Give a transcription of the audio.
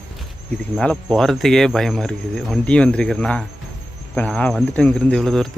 இதுக்கு மேலே போகிறதுக்கே பயமாக இருக்குது. வண்டியும் வந்திருக்கிறேன்னா இப்போ நான் வந்துட்டு இங்கேருந்து இவ்வளோ தூரத்துக்கு.